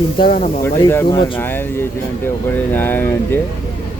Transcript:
ఇంతగానమ్మా మరి too much. న్యాయం చేసినంటే ఒకటే న్యాయం అంటే.